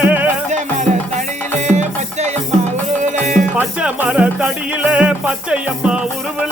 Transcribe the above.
பச்சை மர தடியிலே பச்சையம்மா உருவிலே. பச்சை மர தடியிலே பச்சையம்மா உருவிலே.